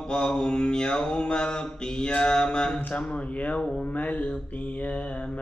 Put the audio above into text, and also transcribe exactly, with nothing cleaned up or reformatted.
Fawqahum yaumal qiyamah. Sama yaumal qiyamah.